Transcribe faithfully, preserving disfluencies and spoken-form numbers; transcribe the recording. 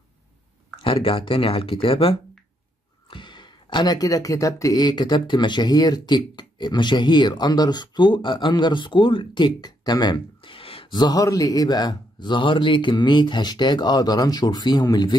هرجع تاني على الكتابة. أنا كده كتبت إيه؟ كتبت مشاهير tech، مشاهير underscore underscore tech، تمام. ظهر لي إيه بقى؟ ظهر لي كمية هاشتاج أقدر انشر فيهم الفيديو.